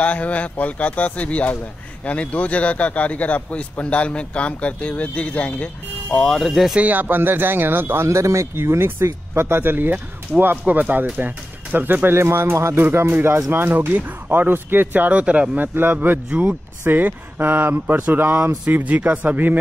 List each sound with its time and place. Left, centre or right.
0.0 s a man's voice: left
6.2 s speech: centre
6.8 s speech: right
8.1 s speech: right
12.2 s speech: right
12.5 s speech: right
12.8 s speech: right
13.5 s speech: right
15.0 s speech: right
15.5 s speech: right
18.7 s speech: right